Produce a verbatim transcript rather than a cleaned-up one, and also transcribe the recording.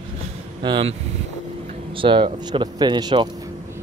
Um, so I've just got to finish off.